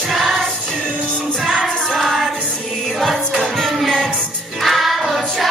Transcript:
Trust you. Sometimes it's hard to see what's coming next. I will trust.